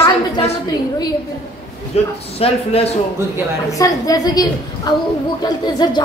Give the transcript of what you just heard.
जान बचाना तो हीरो ही है फिर। जो सेल्फलेस हो। खुद के बारे में। सर जैसे कि अब वो कहते हैं सर।